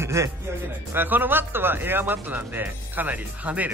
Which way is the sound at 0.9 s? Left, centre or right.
Right.